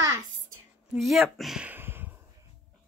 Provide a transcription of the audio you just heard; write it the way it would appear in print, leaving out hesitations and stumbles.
Yep.